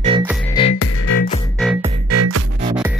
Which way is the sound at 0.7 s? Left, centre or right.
Left.